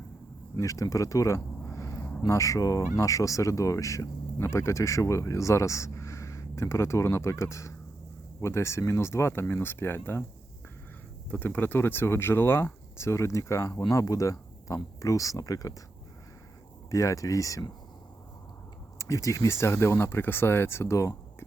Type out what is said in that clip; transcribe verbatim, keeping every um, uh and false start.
ніж температура нашого, нашого середовища. Наприклад, якщо ви- зараз температура, наприклад, в Одесі мінус два, там мінус п'ять, да, то температура цього джерела, цього родника, вона буде там плюс, наприклад, п'ять-вісім. І в тих місцях, де вона прикасається до.